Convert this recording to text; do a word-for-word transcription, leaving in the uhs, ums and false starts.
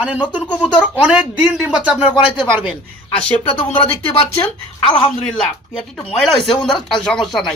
মানে নতুন কবুতর অনেক দিন ডিম বাচ্চা আপনারা করাইতে পারবেন। আর শেপটা তো বন্ধুরা দেখতে পাচ্ছেন, আলহামদুলিল্লাহ। পেয়ারটা একটু ময়লা হয়েছে বন্ধুরা, তার সমস্যা নাই।